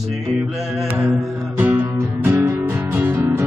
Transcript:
Posible.